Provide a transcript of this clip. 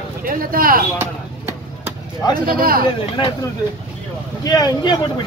இங்கேயே போட்டு.